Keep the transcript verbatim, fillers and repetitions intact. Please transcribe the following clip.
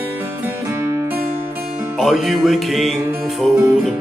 Are you aching for the